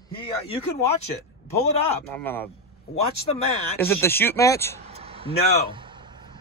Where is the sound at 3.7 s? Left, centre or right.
Centre.